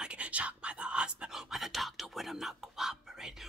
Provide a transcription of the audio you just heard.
I get shocked by the hospital, by the doctor when I'm not cooperating.